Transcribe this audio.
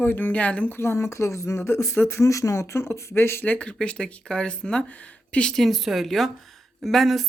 Koydum geldim. Kullanma kılavuzunda da ıslatılmış nohutun 35 ile 45 dakika arasında piştiğini söylüyor. Ben